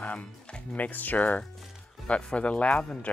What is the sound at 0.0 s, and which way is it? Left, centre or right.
Speech, left.